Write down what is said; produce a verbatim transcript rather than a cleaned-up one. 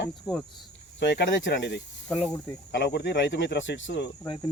ఇచ్చుకోవచ్చు. సో ఎక్కడ తెచ్చిరండి ఇది? కల్వకుర్తి. కల్వకుర్తి రైతు మిత్ర సీడ్స్. రైతు.